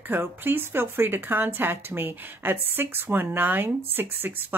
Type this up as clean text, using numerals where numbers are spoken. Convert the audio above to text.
Please feel free to contact me at 619-665.